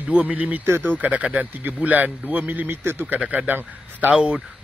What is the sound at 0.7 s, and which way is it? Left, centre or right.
Speech, right.